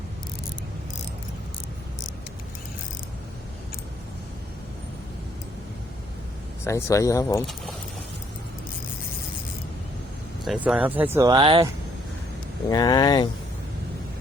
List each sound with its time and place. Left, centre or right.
6.7 s speech: centre
10.4 s speech: centre
12.6 s speech: centre